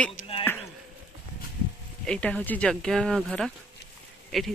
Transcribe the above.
ଏଇଟା ହେଉଛି ଯଜ୍ଞ ଘର। ଏଠି।